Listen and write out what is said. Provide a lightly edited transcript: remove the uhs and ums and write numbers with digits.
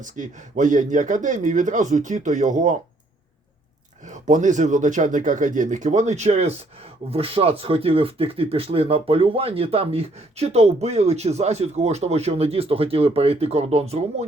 Воєнній академії, відразу Тіто його понизив до начальника академіки. Вони через Вршац хотіли втекти, пішли на полювання, там їх чи то вбили, чи засідку влаштовували, чи вони дійсно хотіли перейти кордон з Румунією.